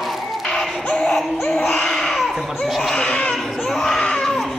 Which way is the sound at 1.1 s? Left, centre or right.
Centre.